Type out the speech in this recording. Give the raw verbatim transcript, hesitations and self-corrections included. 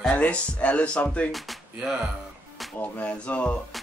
Alice, Alice something. Yeah. Oh man, so.